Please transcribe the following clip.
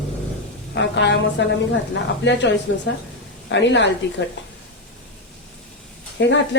हा काळा मसाला मी घातला आपल्या चॉईसनुसार आणि लाल तिखट हे घातलं.